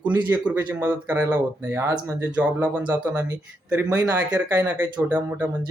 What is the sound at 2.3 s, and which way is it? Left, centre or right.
Speech, centre.